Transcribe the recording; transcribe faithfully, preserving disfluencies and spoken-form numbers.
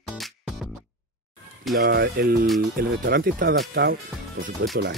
La, el, el restaurante está adaptado, por supuesto, la